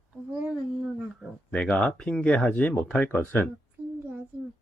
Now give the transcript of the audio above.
법을 막론하고 내가 핑계하지 못할 것은 핑계하지.